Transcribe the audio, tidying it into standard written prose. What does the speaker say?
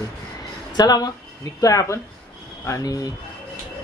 चला मग निघतोय आपण आणि.